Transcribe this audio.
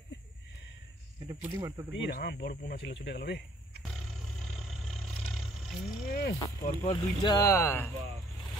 এটা পুটি মারতে তো। এই রাম, বড় পোনা ছিল, ছুটে গেল রে। পরপর দুইটা।